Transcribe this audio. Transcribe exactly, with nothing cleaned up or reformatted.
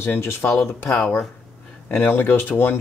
In, just follow the power, and it only goes to one.